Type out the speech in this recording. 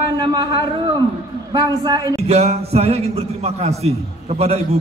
Nama harum bangsa ini. Tiga, saya ingin berterima kasih kepada Ibu.